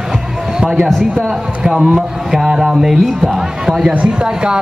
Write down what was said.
Payasita Caramelita. Payasita.